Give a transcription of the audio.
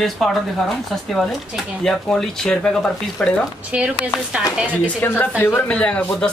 Face powder दिखा रहा हूँ सस्ते वाले, ठीक है। ये आपको ओनली 6 रुपए का पर पीस पड़ेगा। 6 रुपए से स्टार्ट है। इसके अंदर फ्लेवर मिल जाएगा आपको 10।